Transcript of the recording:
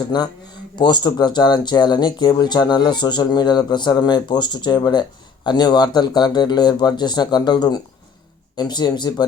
Post ప్రచారం చేయాలని, cable ఛానల్లో, సోషల్ మీడియాలో ప్రసారమయ్యే, పోస్టు చేయబడే అన్ని వార్తలు కలెక్టరేట్లో ఏర్పాటు చేసిన control room MCMC.